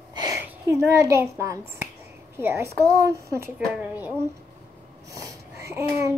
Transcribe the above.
She's not a dance mom. She's at my school, which is really old. And